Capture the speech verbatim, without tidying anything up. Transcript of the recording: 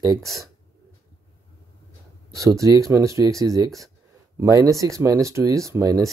x. So three x minus two x is x. Minus six minus two is minus.